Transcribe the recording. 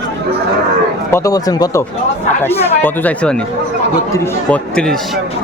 কত বলছেন? কত? 28। কত চাইছে উনি? 32। 32।